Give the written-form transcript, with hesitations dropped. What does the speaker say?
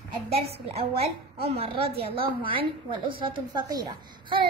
الدرس الأول: عمر رضي الله عنه والأسرة الفقيرة. خرج.